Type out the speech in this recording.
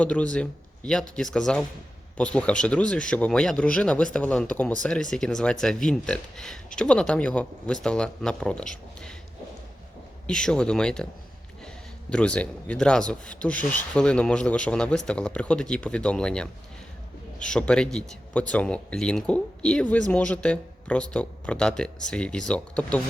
Друзі, я тоді сказав, послухавши друзів, щоб моя дружина виставила на такому сервісі, який називається Vinted, щоб вона там його виставила на продаж. І що ви думаєте? Друзі, відразу в ту ж хвилину, можливо, що вона виставила, приходить їй повідомлення, що перейдіть по цьому лінку, і ви зможете просто продати свій візок. Тобто